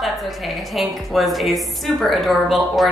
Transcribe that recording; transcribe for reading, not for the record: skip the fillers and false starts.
That's okay. Hank was a super adorable